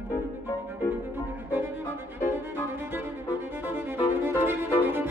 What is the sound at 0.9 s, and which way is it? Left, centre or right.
Music, right.